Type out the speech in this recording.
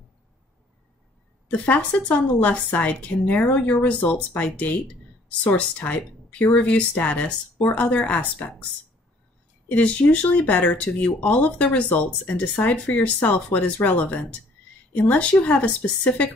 The facets on the left side can narrow your results by date, source type, peer review status, or other aspects. It is usually better to view all of the results and decide for yourself what is relevant, unless you have a specific